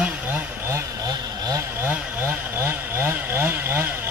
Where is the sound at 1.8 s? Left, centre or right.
Right.